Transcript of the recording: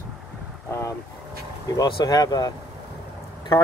You also have a car.